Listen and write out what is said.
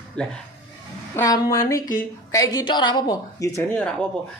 Lah, ramuan iki kayak gitu ora apa-apa. Ya jane ora apa-apa.